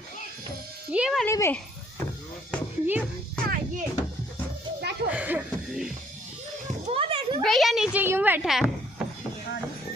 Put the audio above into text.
ये वाले पे, ये। हाँ, ये बैठो। वो देख लो। भैया नीचे क्यों बैठा है?